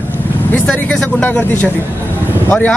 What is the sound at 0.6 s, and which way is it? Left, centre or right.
Speech, centre.